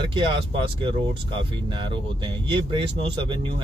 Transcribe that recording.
के आसपास के रोड्स काफी नैरो होते हैं। ये ब्रेसनोस एवेन्यू।